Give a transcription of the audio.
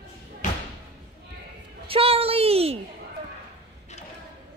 Charlie!